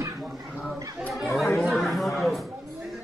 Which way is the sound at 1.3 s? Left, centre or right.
Centre.